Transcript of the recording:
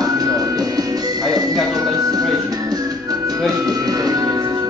Arduino 用，还有应该说跟 Scratch 也可以做这件事情。